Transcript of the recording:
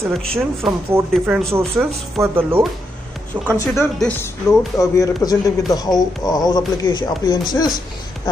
Selection from four different sources for the load. So consider this load we are representing with the house appliances.